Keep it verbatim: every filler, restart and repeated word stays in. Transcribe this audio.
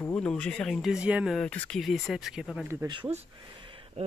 Donc je vais faire une deuxième, euh, tout ce qui est vaisselle, parce qu'il y a pas mal de belles choses.